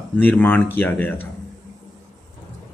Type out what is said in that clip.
निर्माण किया गया था।